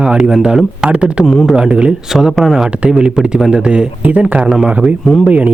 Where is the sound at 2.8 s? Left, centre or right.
Right.